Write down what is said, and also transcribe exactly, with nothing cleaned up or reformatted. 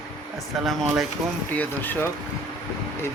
আসসালামু আলাইকুম প্রিয় দর্শক। এই।